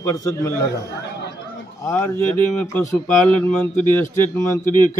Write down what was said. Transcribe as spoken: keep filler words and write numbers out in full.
परिषद में लड़ा। आरजेडी में पशुपालन मंत्री, स्टेट मंत्री।